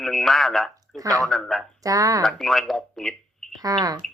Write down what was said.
1มาละคือเก่านั่นละ จ้า หลักหน่วยหลักสิบ ค่ะ